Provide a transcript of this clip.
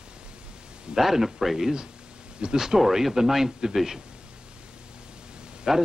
That, in a phrase, is the story of the 9th Division. That